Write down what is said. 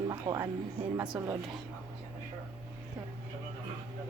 Makuan, hin masulod.